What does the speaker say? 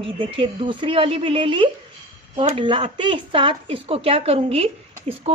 देखिए दूसरी वाली भी ले ली और लाते साथ इसको क्या करूँगी, इसको।